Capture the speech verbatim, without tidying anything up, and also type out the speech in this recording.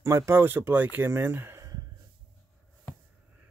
My power supply came in.